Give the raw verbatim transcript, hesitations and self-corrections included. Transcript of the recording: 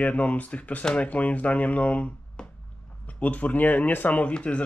Jedną z tych piosenek, moim zdaniem, no utwór nie, niesamowity.